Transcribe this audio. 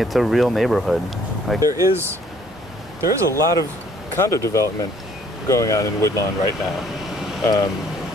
It's a real neighborhood. Like there is a lot of condo development going on in Woodlawn right now.